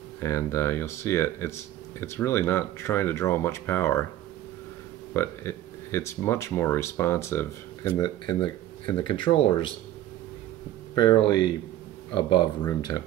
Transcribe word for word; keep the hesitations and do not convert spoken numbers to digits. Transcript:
And uh, you'll see it, it's, it's really not trying to draw much power, but it, it's much more responsive. And the, and the, and the controller's barely above room temp.